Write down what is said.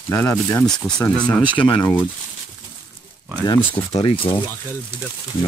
لا لا بدي امسكه، استنى استنى، مش كمان عود، بدي امسكه في طريقه.